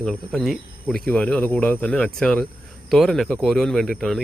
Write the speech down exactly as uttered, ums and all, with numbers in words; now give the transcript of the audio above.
നിങ്ങൾക്ക് കഞ്ഞി കുടിക്കുവാനും അതുകൂടാതെ തന്നെ അച്ചാർ, തോരനൊക്കെ കോരുവാൻ വേണ്ടിയിട്ടാണ്.